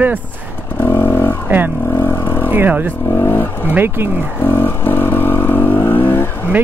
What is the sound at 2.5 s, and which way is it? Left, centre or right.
Speech, right.